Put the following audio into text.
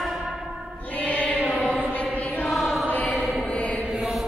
De los vecinos del pueblo.